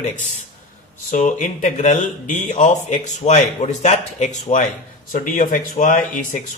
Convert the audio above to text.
X. So integral d of xy, what is that? Xy. So d of xy is xy.